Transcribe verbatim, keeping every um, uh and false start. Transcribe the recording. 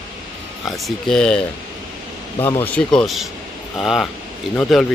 Así que vamos, chicos. Ah, y no te olvides.